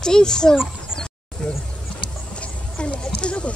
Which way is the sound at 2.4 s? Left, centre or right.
Left.